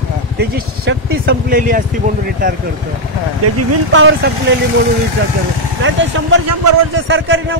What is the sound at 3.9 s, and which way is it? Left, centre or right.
Speech, right.